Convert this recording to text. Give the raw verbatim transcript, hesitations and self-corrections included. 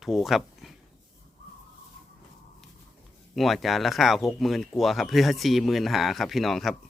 ถูกครับ งัวจานราคาหกหมื่นกว่าครับเหลือสี่หมื่นหาครับพี่น้องครับ